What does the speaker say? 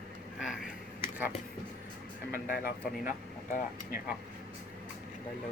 ครับ ให้มันได้ล็อกตัวนี้เนาะแล้วก็เนี่ยออก ได้เลย